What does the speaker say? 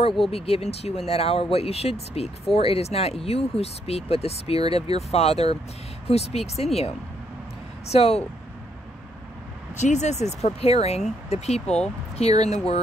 It will be given to you in that hour what you should speak. For it is not you who speak, but the Spirit of your Father who speaks in you. So Jesus is preparing the people here in the Word.